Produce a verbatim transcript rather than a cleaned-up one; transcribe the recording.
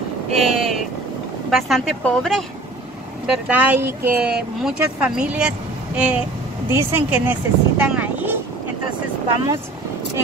Eh, bastante pobre, ¿verdad? Y que muchas familias eh, dicen que necesitan ahí. Entonces vamos.